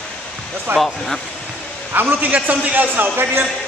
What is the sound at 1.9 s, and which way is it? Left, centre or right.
A man's voice, right.